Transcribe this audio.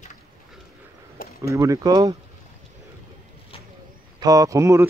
여기 보니까 다 건물은.